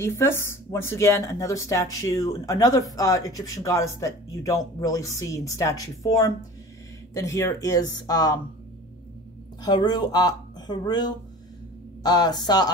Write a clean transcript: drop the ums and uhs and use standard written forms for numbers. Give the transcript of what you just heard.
Nephthys, once again, another statue, another Egyptian goddess that you don't really see in statue form. Then here is Haru Sa.